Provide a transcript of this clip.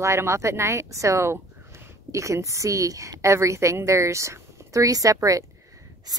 Light them up at night so you can see everything. There's three separate